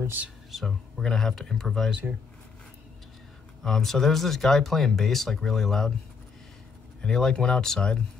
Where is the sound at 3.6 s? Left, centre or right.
Centre.